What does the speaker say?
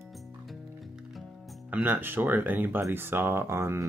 I'm not sure if anybody saw on